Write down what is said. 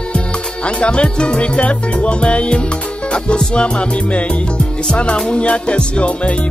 Anka metu mmirika afiri wɔn ayim akɔsu ama me man yi, ɛsiane ahohia kɛse ɔman yi.